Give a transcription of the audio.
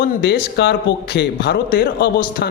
কোন দেশ কার পক্ষে, ভারতের অবস্থান।